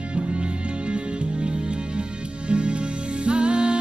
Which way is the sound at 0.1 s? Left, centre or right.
Right.